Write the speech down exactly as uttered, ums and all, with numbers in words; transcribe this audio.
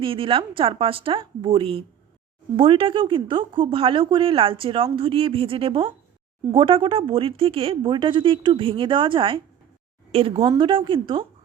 দিয়ে দিলাম চার পাঁচটা বড়ি। বড়িটাকেও কিন্তু খুব ভালো করে লালচে রং ধরিয়ে ভেজে নেব। গোটা গোটা বড়ির থেকে বড়িটা যদি একটু ভেঙে দেওয়া যায়, এর গন্ধটাও কিন্তু।